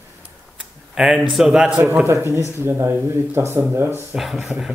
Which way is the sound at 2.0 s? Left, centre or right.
Right.